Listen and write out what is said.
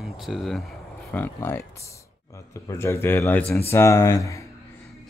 To the front lights. Got the projector headlights inside.